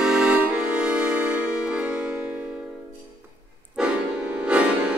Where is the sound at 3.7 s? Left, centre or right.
Centre.